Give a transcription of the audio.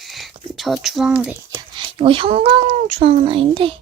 저 주황색이요. 이거 형광 주황나인데.